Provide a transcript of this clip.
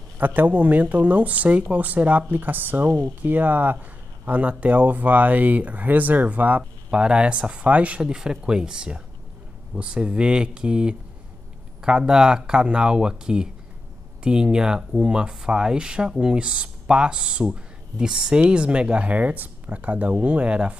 Até o momento eu não sei qual será a aplicação, o que a Anatel vai reservar para essa faixa de frequência. Você vê que cada canal aqui tinha uma faixa, um espaço de 6 MHz para cada um, era.